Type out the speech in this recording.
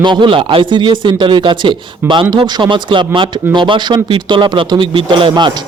নহলা ICDS সেন্টারের কাছে বান্ধব সমাজ ক্লাব মাঠ, নবাসন পীরতলা প্রাথমিক বিদ্যালয় মাঠ।